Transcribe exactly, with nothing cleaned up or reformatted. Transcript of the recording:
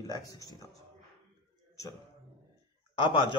Lakh sixty thousand. चलो अब आ जाओ।